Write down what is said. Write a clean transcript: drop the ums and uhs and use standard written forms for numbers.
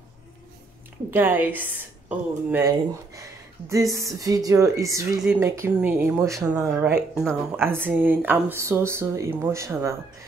Guys, oh man, this video is really making me emotional right now. As in, I'm so emotional.